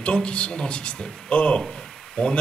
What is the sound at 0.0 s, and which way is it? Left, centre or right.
Speech, left.